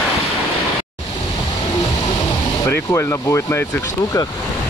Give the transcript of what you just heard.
Прикольно будет на этих штуках.